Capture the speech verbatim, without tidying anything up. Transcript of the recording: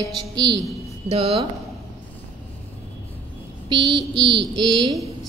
H E the, P E A.